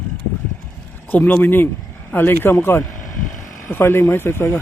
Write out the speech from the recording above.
คุมลมให้นิ่งเร่งเครื่องมาก่อน ค่อยๆเร่งมาให้สวยๆก่อน